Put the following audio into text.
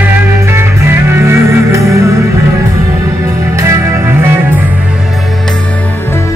(no speech)